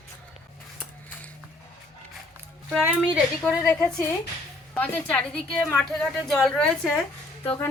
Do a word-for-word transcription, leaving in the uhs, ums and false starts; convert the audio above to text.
প্রায় আমি রেডি করে রেখেছি। আমাদের চারিদিকে মাঠে ঘাটে জল রয়েছে, তো ওখানে।